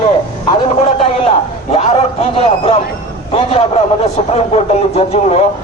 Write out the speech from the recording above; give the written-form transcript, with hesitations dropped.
ಅದನ್ನು ಕೊಡಕ್ಕಾಗಿಲ್ಲ. ಯಾರೋ TJ Abraham ಅಂದ್ರೆ ಸುಪ್ರೀಂ ಕೋರ್ಟ್ ಅಲ್ಲಿ ಜಡ್ಜಿಗಳು.